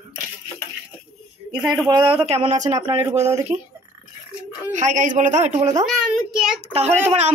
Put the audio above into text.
ইসান একটু বলে দাও তো কেমন আছেন আপনারা, একটু বলে দাও দেখি। হাই গাইস বলে দাও, একটু বলে দাও। তাহলে তোমার।